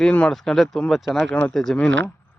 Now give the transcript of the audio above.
Clean ಮಾಡಿಸ್ಕೊಂಡ್ರೆ ತುಂಬ ಚೆನ್ನಾಗಿ ಕಾಣುತ್ತೆ ಜಮೀನು.